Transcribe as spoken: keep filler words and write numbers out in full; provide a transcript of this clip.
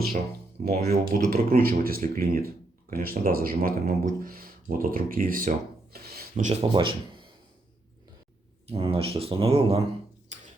Що, мов, його буду прокручивать, если клинит. Конечно, да, зажимати, мабуть, вот от руки, и все. Ну, сейчас побачимо. Значит, установил, да.